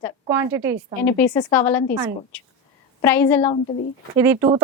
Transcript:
Quantity ఇస్తాం. ఎన్ని pieces కావాలని తీసుకోవచ్చు. ప్రైస్ ఎలా ఉంటుంది? ఇది టూ.